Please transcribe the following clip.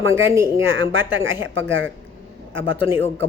Man gani nga ang bata nga ayha pag abaton ni og.